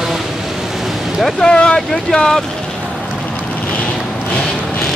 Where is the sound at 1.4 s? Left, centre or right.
Centre.